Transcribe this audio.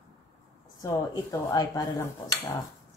So, ito ay para lang po sa